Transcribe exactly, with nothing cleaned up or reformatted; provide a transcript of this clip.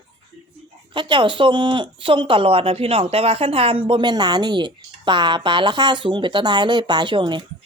เขาเจ้าส่งส่งตลอดนะพี่น้อง แต่ว่าคันทามบ่แม่นหนานี่ปลาปลาราคาสูงเป็นตาหน่ายเลยปลาช่วงนี้